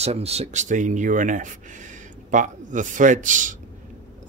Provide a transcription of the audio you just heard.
716 UNF, but the threads